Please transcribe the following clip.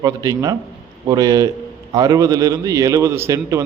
பார்த்துட்டிங்கன்னா ஒரு 60லேருந்து 70 சென்ட் வந்து.